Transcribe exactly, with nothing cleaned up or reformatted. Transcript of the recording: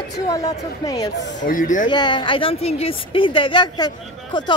To a lot of mails. Oh, you did? Yeah, I don't think you see that. Okay.